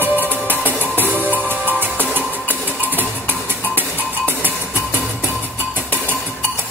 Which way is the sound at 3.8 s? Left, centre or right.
Right.